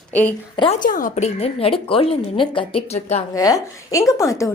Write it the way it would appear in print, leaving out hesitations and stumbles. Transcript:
ஏய் ராஜா அப்படின்னு நடுக்கோல்ல நின்று கத்திட்டு இருக்காங்க. எங்க பார்த்தோம்.